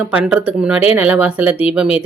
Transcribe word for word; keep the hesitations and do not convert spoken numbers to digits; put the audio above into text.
பண்ணுறதுக்கு முன்னாடியே நிலவாசலில் தீபம் ஏற்றி.